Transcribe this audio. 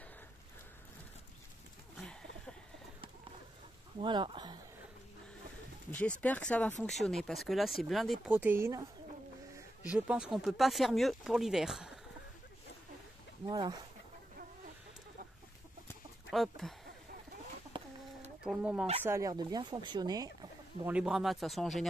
Voilà. J'espère que ça va fonctionner parce que là, c'est blindé de protéines. Je pense qu'on ne peut pas faire mieux pour l'hiver. Voilà. Hop. Pour le moment, ça a l'air de bien fonctionner. Bon, les Brahmas, de façon, en général,